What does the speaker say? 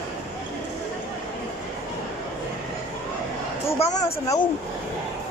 Tú, vámonos en la U.